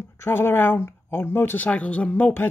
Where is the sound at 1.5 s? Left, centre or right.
Left.